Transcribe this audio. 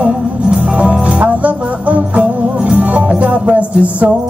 I love my uncle, God rest his soul.